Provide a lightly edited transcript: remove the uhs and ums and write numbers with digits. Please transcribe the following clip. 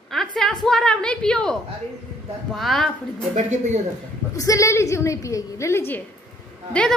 आंख से आंसू आ रहा है, नहीं पियो। बाप रे, बैठ के पिए। उसे ले लीजिए, नहीं पिएगी, ले लीजिए, दे दो।